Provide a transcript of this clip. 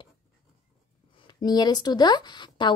Nearest to the